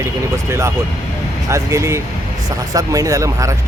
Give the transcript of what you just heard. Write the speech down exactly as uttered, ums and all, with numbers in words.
ठिकाणी बसलेलो आहोत. आज गेली सहा सात महिने झालं महाराष्ट्र.